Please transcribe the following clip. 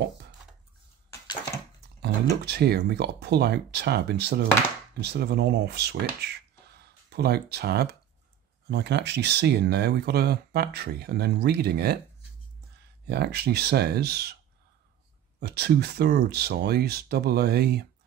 And I looked here and we got a pull-out tab instead of an on-off switch. Pull-out tab, and I can actually see in there we've got a battery. And then reading it, it actually says a 2/3 size AA.